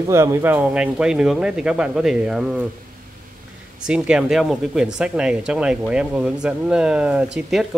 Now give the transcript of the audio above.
Vừa mới vào ngành quay nướng đấy thì các bạn có thể xin kèm theo một cái quyển sách này, ở trong này của em có hướng dẫn chi tiết.